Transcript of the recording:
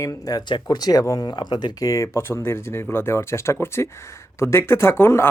Check করছি এবং আপনাদেরকে পছন্দের জিনিসগুলো দেওয়ার চেষ্টা করছি। তো দেখতে থাকুন।